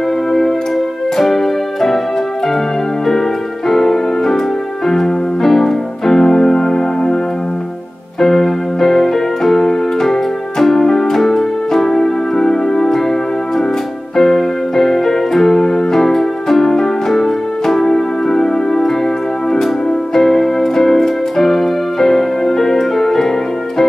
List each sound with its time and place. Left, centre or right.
1.1 s music: centre
3.6 s music: centre
4.8 s keyboard: centre
8.2 s keyboard: centre
10.6 s music: centre
14.1 s keyboard: centre
17.8 s music: centre
20.2 s music: centre